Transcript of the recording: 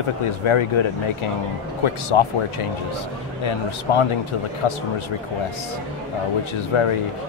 Is very good at making quick software changes and responding to the customer's requests, which is very